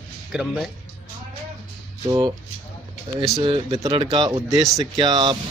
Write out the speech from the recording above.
क्रम में। तो इस वितरण का उद्देश्य क्या आप?